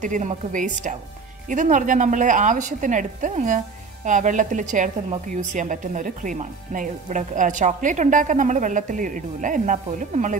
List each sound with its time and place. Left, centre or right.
0.0 s a woman's voice: right